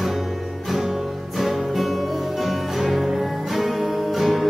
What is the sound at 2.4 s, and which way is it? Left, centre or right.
Music, centre.